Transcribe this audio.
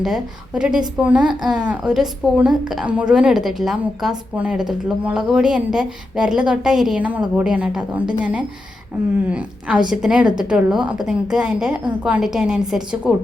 ഒരു ടീസ്പൂണ്, ഒരു സ്പൂണ് മുഴുവൻ എടുത്തിട്ടില്ല, മുക്കാൽ സ്പൂണേ എടുത്തിട്ടുള്ളൂ. മുളക് പൊടി എന്റെ വിരൽ തൊട്ടാ എരിയണ മുളക് പൊടിയാണ് കേട്ടോ. അതുകൊണ്ട് ഞാൻ ആവശ്യത്തിനേ എടുത്തിട്ടുള്ളൂ. അപ്പോൾ നിങ്ങൾക്ക് അതിന്റെ ക്വാണ്ടിറ്റി അതിനനുസരിച്ച് കൂട്ടാം.